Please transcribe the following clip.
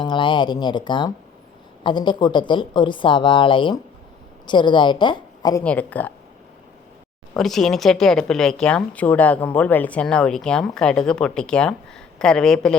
കഷ്ണങ്ങളായി അരിഞ്ഞെടുക്കാം. അതിന്റെ കൂട്ടത്തിൽ ഒരു സവാളയും ചെറുതായിട്ട് അരിഞ്ഞെടുക്കുക. ഒരു ചീനിച്ചട്ടി അടുപ്പിൽ വയ്ക്കാം. ചൂടാകുമ്പോൾ വെളിച്ചെണ്ണ ഒഴിക്കാം. കടുക് പൊട്ടിക്കാം. കറിവേപ്പില.